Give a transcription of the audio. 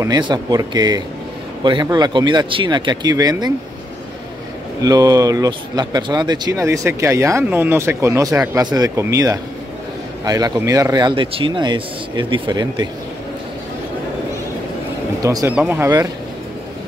Japonesas, porque, por ejemplo, la comida china que aquí venden, las personas de China dicen que allá no se conoce esa clase de comida. Ahí la comida real de China es diferente. Entonces vamos a ver.